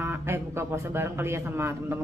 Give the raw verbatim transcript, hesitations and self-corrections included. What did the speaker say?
eh buka puasa bareng kali ya sama teman-teman.